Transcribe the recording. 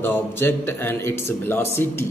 The object and its velocity.